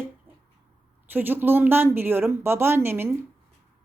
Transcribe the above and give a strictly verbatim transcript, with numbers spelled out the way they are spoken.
Çocukluğumdan biliyorum, babaannemin.